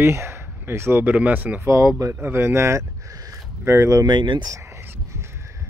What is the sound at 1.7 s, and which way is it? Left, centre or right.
Speech, right.